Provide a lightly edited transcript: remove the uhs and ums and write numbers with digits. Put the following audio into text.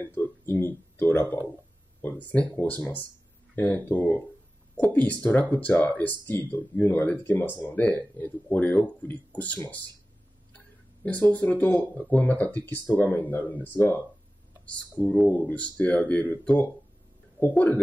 Init wrapper をですね、こうします。Copy structure st というのが出てきますので、これをクリックします。で、そうすると、これまたテキスト画面になるんですが、スクロールしてあげると、ここで。